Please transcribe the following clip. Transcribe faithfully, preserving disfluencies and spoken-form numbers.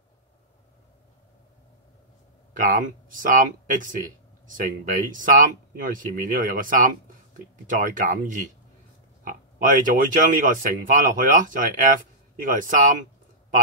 減三 x 乘比三，因為前面呢度有個三，再減二，啊，我哋就會將呢個乘翻落去啦，就係 f 呢個係三。